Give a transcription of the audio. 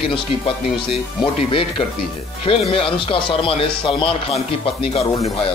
लेकिन उसकी पत्नी उसे मोटिवेट करती है। फिल्म में अनुष्का शर्मा ने सलमान खान की पत्नी का रोल निभाया।